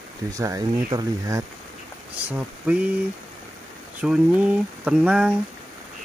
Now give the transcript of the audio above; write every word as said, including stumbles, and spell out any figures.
Desa ini terlihat sepi, sunyi, tenang.